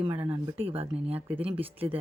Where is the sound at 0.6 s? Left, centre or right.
Right.